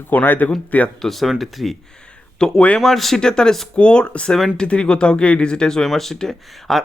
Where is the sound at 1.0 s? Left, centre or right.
Centre.